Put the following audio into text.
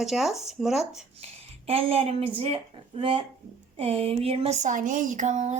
Yapacağız Murat? Ellerimizi ve 20 saniye yıkamamız.